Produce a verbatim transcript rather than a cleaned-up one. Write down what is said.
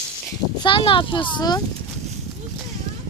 Sen ne yapıyorsun?